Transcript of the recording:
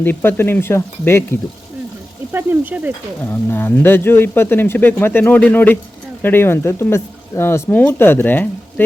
ಒಂದು 20 ನಿಮಿಷ ಬೇಕಿದು. 20 ನಿಮಿಷ ಬೇಕು. ಅಂದಾಜು 20 ನಿಮಿಷ ಬೇಕು. ಮತ್ತು ನೋಡಿ ನೋಡಿ ಕಡಿಯುವಂಥ ತುಂಬ ಸ್ಮೂತ್ ಆದರೆ.